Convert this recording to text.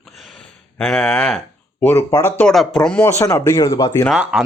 ஏங்க, ஒரு படத்தோட ப்ரொமோஷன் அப்படிங்கிறது பார்த்தீங்கன்னா.